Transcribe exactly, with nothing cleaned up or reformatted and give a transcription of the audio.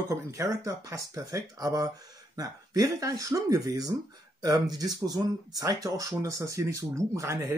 Vollkommen in Character, passt perfekt, aber na, wäre gar nicht schlimm gewesen. Ähm, die Diskussion zeigt ja auch schon, dass das hier nicht so lupenreine